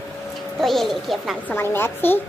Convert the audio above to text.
तो ये देखिए फ्रेंड्स हमारी मैक्सी।